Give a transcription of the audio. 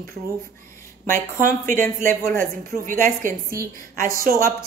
Improved. My confidence level has improved. You guys can see I show up.